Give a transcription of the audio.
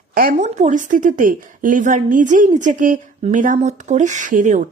এমন পরিস্থিতিতে লিভার নিজেই নিজেকে মেরামত করে সেরে ওঠে।